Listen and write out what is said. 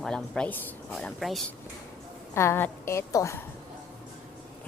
Walang price. Walang price. At ito.